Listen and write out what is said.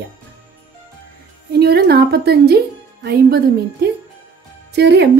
ഇനി ഒരു 45-50 മിനിറ്റ് ചെറിയ